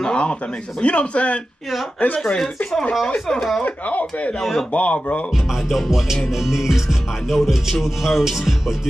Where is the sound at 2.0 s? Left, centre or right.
Left.